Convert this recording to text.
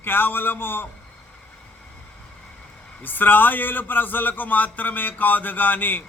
కేవలము ఇశ్రాయేలు ప్రజలకు మాత్రమే కాదు గాని.